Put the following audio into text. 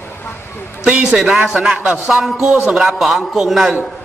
ទីសេនាសនៈដ៏សមគួរសម្រាប់ព្រះអង្គគង់នៅ។